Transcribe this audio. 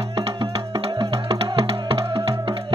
(no speech)